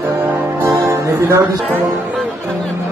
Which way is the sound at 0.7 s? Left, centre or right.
Right.